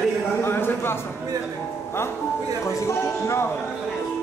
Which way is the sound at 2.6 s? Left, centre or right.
Left.